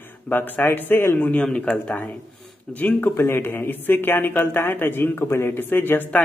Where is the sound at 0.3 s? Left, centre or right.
Left.